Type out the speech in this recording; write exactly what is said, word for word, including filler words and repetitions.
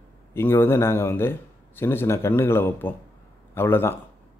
இங்கே வந்து நாங்கள் வந்து சின்ன சின்ன கன்றுகளை வைப்போம், அவ்வளோதான்.